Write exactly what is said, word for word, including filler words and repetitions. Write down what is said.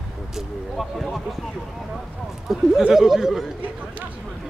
No to nie jest.